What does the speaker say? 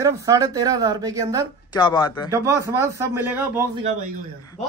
सिर्फ 13,500 रुपए के अंदर। क्या बात है, डब्बा सामान सब मिलेगा। बॉक्स दिखा भाई को यार।